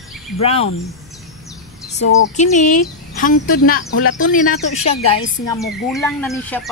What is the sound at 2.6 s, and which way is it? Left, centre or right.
A woman's voice, left.